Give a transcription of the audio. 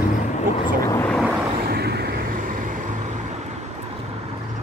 Oh, sorry.